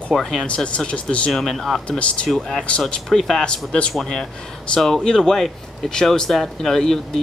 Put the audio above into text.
Core handsets such as the Xoom and Optimus 2X, so it's pretty fast with this one here. So either way, it shows that, you know, the